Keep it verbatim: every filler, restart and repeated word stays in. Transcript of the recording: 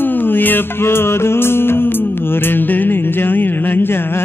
எப்போதும் ரெண்டு நெஞ்சம் இணைஞ்சா.